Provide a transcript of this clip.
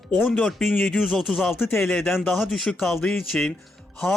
14.736 TL'den daha düşük kaldığı için